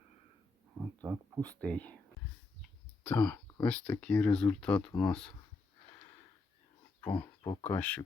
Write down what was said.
Отак, пустий. Так, ось такий результат у нас по показчику.